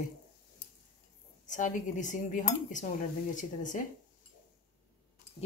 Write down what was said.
सारी ग्रीसिंग भी हम इसमें उलट देंगे अच्छी तरह से।